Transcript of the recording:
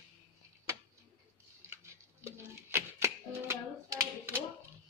Lalu setelah itu.